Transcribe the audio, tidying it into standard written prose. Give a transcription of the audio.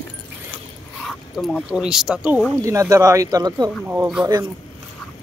Ito mga turista to, oh. Dinadarayo talaga, oh, mga kababayan. Oh.